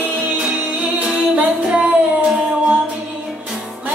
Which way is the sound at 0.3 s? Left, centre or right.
Centre.